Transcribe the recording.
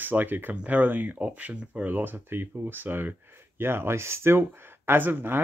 Like a compelling option for a lot of people. So yeah, I still, as of now,